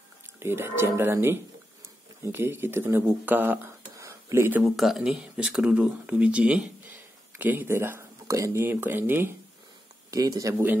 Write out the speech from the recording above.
Dia dah jam dalam ni. Okey, kita kena buka. Boleh kita buka ni, skru dua biji ni. Okey, kita dah buka yang ni, buka yang ni. Okey, kita cabut yang